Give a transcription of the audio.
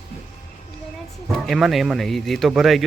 એમાં ને એ તો ભરાઈ ગયું.